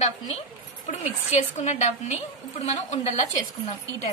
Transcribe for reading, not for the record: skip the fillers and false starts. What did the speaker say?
డఫ్ని ఇప్పుడు మిక్స్ చేసుకున్న డఫ్ని ఇప్పుడు మనం ఉండల్లా చేసుకుందాం. ఈ టైప్.